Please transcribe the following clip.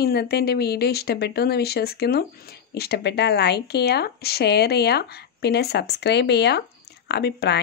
ഇന്നത്തെ എന്റെ വീഡിയോ ഇഷ്ടപ്പെട്ടു എന്ന് വിശ്വസിക്കുന്നു. ഇഷ്ടപ്പെട്ടാൽ ലൈക്ക് ചെയ്യുക, ഷെയർ ചെയ്യുക, പിന്നെ സബ്സ്ക്രൈബ് ചെയ്യുക. അഭിപ്രായം.